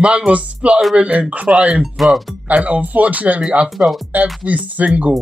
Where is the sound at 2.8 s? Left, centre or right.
Right.